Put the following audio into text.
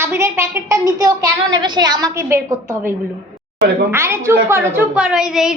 আবিরের প্যাকেটটা নিতে ও কেন নেবে সেই আমাকে বের করতে হবে এগুলো। আরে চুপ করো, চুপ করো, এই যে।